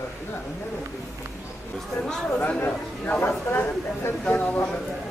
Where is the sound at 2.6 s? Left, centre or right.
Left.